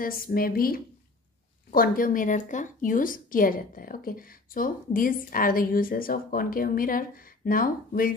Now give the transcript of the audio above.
में भी concave mirror का यूज़ किया जाता है। Okay, so these are the uses of concave mirror. Now will